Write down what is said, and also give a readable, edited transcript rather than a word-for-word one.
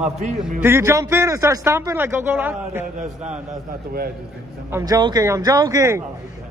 My feet. I mean, Did you jump in and start stomping like Go Go No, that's not the way I do things. I'm joking, I'm joking.